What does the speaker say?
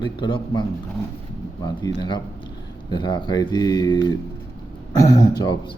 ลิกกระดอกมั่งครับบางทีนะครับ แต่ถ้าใครที่ ชอบ